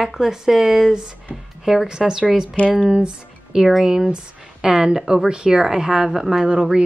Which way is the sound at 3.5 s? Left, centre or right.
Centre.